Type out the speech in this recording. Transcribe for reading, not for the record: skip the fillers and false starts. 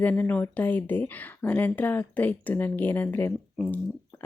ಇದನ್ನು ನೋಡ್ತಾ ಇದ್ದೆ. ಆನಂತರ ಆಗ್ತಾ ಇತ್ತು ನನಗೆ ಏನಂದರೆ.